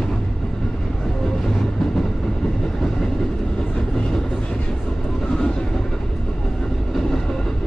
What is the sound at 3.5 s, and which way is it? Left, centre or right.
Train, left.